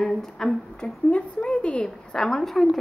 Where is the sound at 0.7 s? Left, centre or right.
Centre.